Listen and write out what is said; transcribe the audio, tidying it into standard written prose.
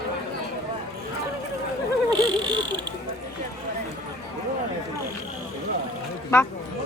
ബാ.